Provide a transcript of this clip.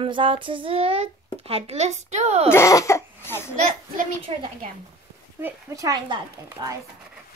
Comes out as a headless dog. Let me try that again. We're trying that again, guys.